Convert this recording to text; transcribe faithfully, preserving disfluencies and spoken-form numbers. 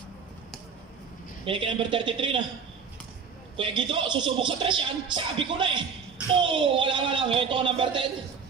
Binigay number thirty-three na. Kuya Guido, susubok sa tres yan. Sabi ko na eh. Oh, wala nga lang. Ito, number ten.